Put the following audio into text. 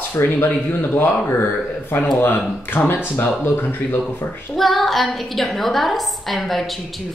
For anybody viewing the blog, or final comments about Lowcountry Local First? Well, if you don't know about us, I invite you to